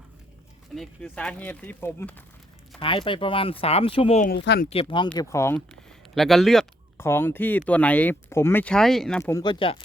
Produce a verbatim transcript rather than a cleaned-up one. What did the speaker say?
อันนี้คือสาเหตุที่ผม หายไปประมาณ สาม ชั่วโมงทุกท่านเก็บห้องเก็บของ แล้วก็เลือกของที่ตัวไหนผมไม่ใช้นะ ผมก็จะ